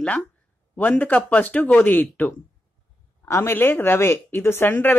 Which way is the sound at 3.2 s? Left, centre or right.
Left.